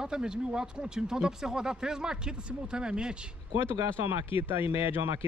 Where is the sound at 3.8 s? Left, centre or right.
Right.